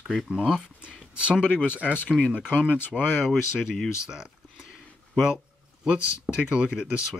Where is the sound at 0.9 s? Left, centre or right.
Right.